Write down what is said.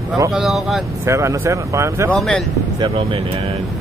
From Caloocan. Sir, ano sir? Ang pangalan sir? Romel. Sir Romel, yan.